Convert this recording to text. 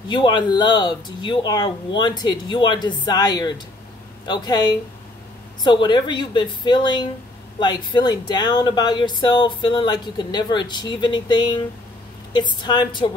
You are loved. You are wanted. You are desired. Okay? So whatever you've been feeling, like feeling down about yourself, feeling like you could never achieve anything, it's time to